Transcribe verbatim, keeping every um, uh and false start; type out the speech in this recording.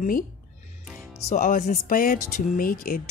Me. So I was inspired to make a